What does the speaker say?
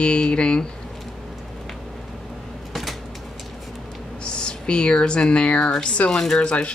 Creating spheres in there, or cylinders I should.